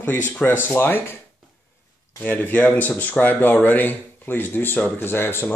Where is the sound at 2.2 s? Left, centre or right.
Left.